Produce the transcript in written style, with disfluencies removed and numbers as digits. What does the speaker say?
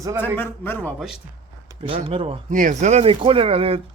Це мерва, бачите? Пише Да? мерва. Ні, зелений колір, але.